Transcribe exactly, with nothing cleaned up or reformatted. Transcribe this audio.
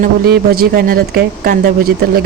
बोलली, भजी खाणार आहेत काय, कांदा भजी? तर लगेच.